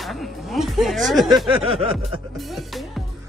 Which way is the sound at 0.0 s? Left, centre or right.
Centre.